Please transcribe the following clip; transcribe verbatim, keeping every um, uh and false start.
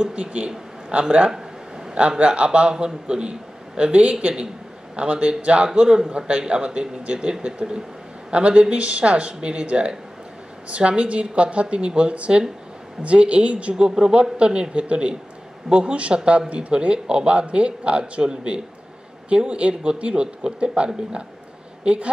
মূর্তিকে আমরা আমরা আবাহন করি, অ্যাওয়েকেনিং, আমাদের জাগরণ ঘটাই আমাদের নিজেদের ভেতরে, আমাদের বিশ্বাস বেড়ে যায়। স্বামীজির কথা তিনি বলছেন যে এই যুগ প্রবর্তনের ভেতরে বহু শতাব্দী ধরে অবাধে কাজ চলবে, কেউ এর গতি রোধ করতে পারবে না। এখানে।